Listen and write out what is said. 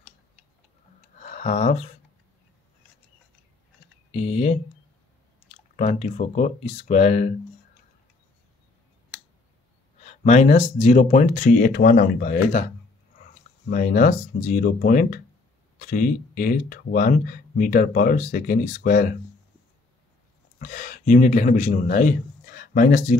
Half ए 24को square minus 0.381 आउने भयो है त। Minus 0.381 meter per second square. Unit लेख्न बिर्सिनुहुन्न है। माइनस।